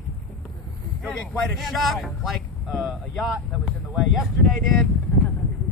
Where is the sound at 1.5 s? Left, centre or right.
Centre.